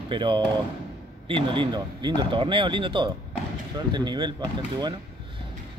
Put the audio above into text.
Pero lindo, lindo, lindo torneo, lindo todo. Suerte, el nivel bastante bueno.